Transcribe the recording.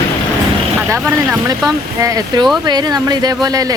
അതാ പറഞ്ഞത്, നമ്മളിപ്പം എത്രയോ പേര് നമ്മൾ ഇതേപോലെ അല്ലേ.